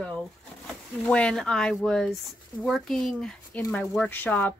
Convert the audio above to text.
When I was working in my workshop.